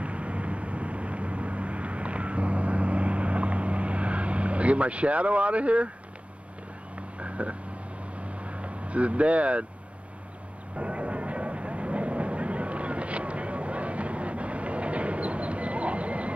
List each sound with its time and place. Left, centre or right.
0.0 s vehicle: right
7.0 s vehicle: right
10.8 s vehicle: right